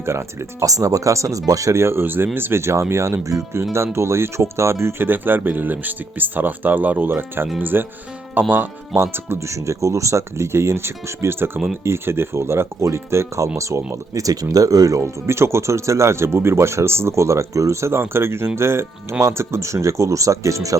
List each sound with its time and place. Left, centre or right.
0.0 s speech: right
0.6 s speech: right
1.8 s speech: right
3.2 s speech: right
3.6 s speech: right
9.6 s speech: right
15.3 s speech: right